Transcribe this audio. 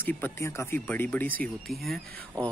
इसकी पत्तियां काफ़ी बड़ी बड़ी सी होती हैं। और।